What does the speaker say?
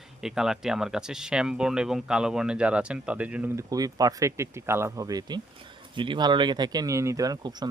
এই কালারটি আমার কাছে। শ্যাম বর্ণ এবং কালো বর্ণে যারা আছেন তাদের জন্য কিন্তু খুবই পারফেক্ট একটি কালার হবে এটি। যদি ভালো লেগে থাকে নিয়ে নিতে পারেন, খুব সুন্দর।